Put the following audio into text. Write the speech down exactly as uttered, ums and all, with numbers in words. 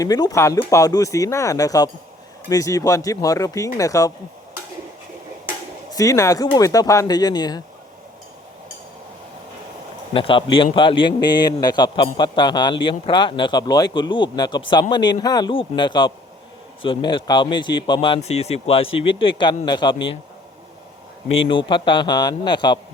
ไม่รู้ผ่านหรือเปล่าดูสีหน้านะครับ เมชีพรทิพย์หอระพิงนะครับ สีหน้าคือว่าเป็นตะพานเถอะนี่ นะครับเลี้ยงพระเลี้ยงเนนนะครับทำภัตตาหารเลี้ยงพระนะครับร้อยกว่ารูปนะครับสามเณรห้ารูปนะครับ ส่วนแม่ขาวแม่ชีประมาณ สี่สิบ กว่าชีวิตด้วยกันนะครับเนี่ย เมนูภัตตาหารนะครับ